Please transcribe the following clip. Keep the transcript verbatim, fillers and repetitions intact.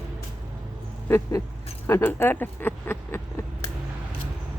ของน้องเอิร์ธ